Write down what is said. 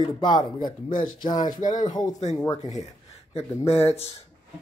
The bottom, we got the Mets, Giants. We got that whole thing working here. We got the Mets.